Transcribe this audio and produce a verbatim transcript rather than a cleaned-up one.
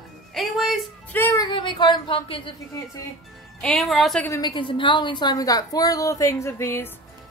Anyways, today we're going to be carving pumpkins if you can't see. And we're also going to be making some Halloween slime. We got four little things of these.